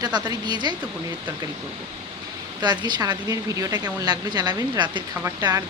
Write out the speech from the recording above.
তাড়াতাড়ি দিয়ে যায়, তো পনিরের তরকারি করব। তো আজকে সারাদিনের ভিডিওটা কেমন লাগলো জানাবেন। রাতের খাবারটা আর